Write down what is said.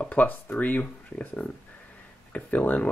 a +3, which I guess I could fill in.